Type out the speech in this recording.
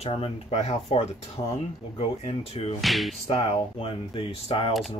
Determined by how far the tongue will go into the stile when the stiles and